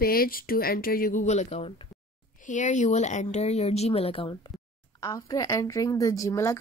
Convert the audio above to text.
page to enter your Google account. Here you will enter your Gmail account. After entering the Gmail